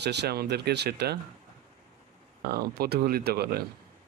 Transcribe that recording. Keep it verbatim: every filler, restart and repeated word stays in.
এসে আমাদেরকে সেটা প্রতিফলিত করে।